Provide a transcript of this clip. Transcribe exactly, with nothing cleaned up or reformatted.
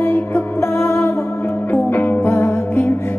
Klaava kumpaakin.